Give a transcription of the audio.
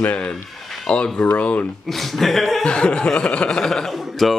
Man, all grown. So.